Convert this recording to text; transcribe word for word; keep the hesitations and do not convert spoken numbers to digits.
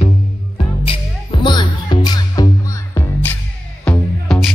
Money.